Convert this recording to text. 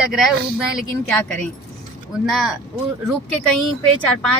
लग रहा है, ऊब गए, लेकिन क्या करें, उतना रुक के कहीं पे 4-5।